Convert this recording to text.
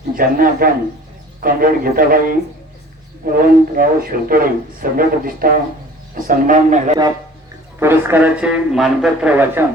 ज्यांना आपण कॉम्रेड गीताबाई बळवंतराव शिरतोडे संघ प्रतिष्ठा सन्मान महिला पुरस्काराचे मानपत्र वाचन.